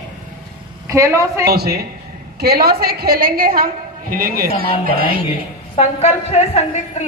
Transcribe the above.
खेलों से खेलेंगे हम, खिलेंगे, सामान बढ़ाएंगे। संकल्प से संदिग्ध।